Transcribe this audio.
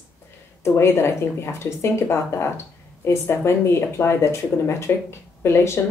The way that I think we have to think about that is that when we apply the trigonometric relation